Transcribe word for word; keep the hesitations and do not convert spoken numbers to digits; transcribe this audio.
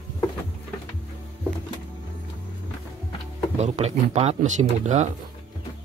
Baru plek empat, masih muda.